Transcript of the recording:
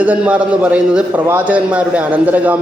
പണ്ഡിതന്മാർ എന്ന് പറയുന്നത് പ്രവാചകന്മാരുടെ അനന്തരഗാമി.